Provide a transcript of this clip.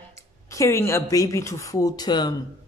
Carrying a baby to full term.